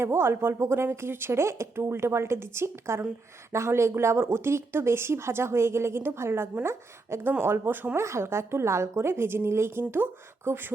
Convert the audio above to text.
অল্প অল্প করে আমি কিছু ছেড়ে একটু উল্টে পাল্টে দিচ্ছি, কারণ না হলে এগুলো আবার অতিরিক্ত বেশি ভাজা হয়ে গেলে কিন্তু ভালো লাগবে না। একদম অল্প সময় হালকা একটু লাল করে ভেজে নিলেই কিন্তু খুব।